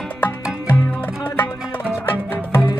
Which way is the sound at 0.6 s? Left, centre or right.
Left.